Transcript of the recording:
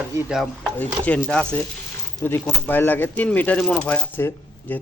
এই চেনটা আছে, যদি কোনো বাইর লাগে 3 মিটারই মনে হয় আছে। যেহেতু।